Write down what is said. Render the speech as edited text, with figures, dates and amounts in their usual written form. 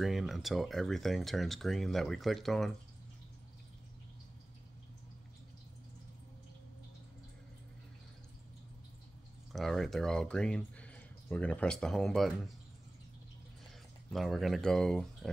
Green until everything turns green that we clicked on. All right, they're all green. We're going to press the home button. Now we're going to go.